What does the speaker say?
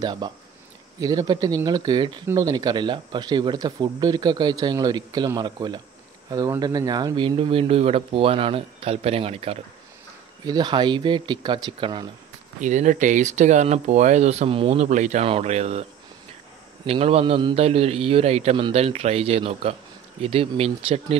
ധാബ. ഇതിനെപ്പറ്റി നിങ്ങൾ കേട്ടിട്ടുണ്ടോ എന്ന് എനിക്കറിയില്ല, പക്ഷേ ഇവിടുത്തെ ഫുഡ് ഒരിക്കൽ കഴിച്ചാൽ നിങ്ങൾ ഒരിക്കലും മറക്കില്ല. അതുകൊണ്ട് തന്നെ ഞാൻ വീണ്ടും വീണ്ടും ഇവിടെ പോകാനാണ് താല്പര്യം കാണിക്കാറ്. ഇത് ഹൈവേ ടിക്ക ചിക്കനാണ്. ഇതിന്റെ ടേസ്റ്റ് കാരണം പോയ ദിവസം 3 പ്ലേറ്റാണ് ഓർഡർ ചെയ്തത്. നിങ്ങൾ വന്ന് എന്തായാലും ഈ ഒരു ഐറ്റം എന്തായാലും ട്രൈ ചെയ്ത് നോക്കുക. ഇത് മിന്റ് ചട്നി.